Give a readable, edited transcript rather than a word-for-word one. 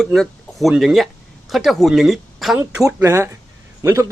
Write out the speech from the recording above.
นะหุ่นอย่างเงี้ยเขาจะหุ่นอย่างนี้ทั้งชุดนะฮะเหมือนสม